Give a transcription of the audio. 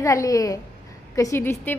झाली आहे, कशी दिसते.